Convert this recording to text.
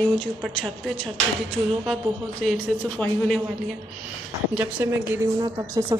हूँ जी ऊपर छत पे। छत पे जी चूज़ों का बहुत देर से सफाई होने वाली है। जब से मैं गिरी हूँ ना तब से।